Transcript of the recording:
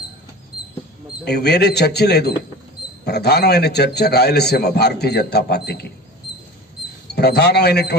వేరే చర్చ లేదు. ప్రధానమైన చర్చ రాయలసీమ భారతీయ జనతా పార్టీకి ప్రధానమైనటువంటి.